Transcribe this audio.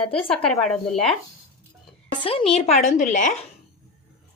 ಅದು ಸಕ್ಕರೆ ಪಾಡೊಂದುಲ್ಲೆ, ನೀರು ಪಾಡೊಂದುಲ್ಲೆ.